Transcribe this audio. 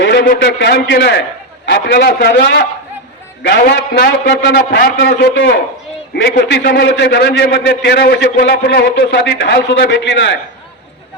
एवढं मोठं काम केलंय. आपल्याला साधा गावात नाव करताना फार त्रास होतो. मी कुस्ती समालोचक धनंजय मध्ये 13 वर्षे कोल्हापूरला होतो, साधी ढाल सुद्धा भेटली नाही.